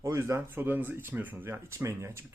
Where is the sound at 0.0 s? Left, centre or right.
Right.